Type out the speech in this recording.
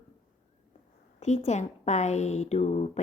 ที่แจงไปดูไป